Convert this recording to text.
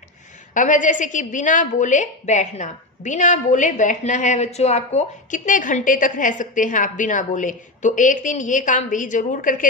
अब है जैसे कि बिना बोले बैठना, बिना बोले बैठना है बच्चों आपको, कितने घंटे तक रह सकते हैं आप बिना बोले, तो एक दिन ये काम भी जरूर करके।